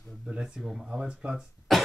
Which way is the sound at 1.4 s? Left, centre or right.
Centre.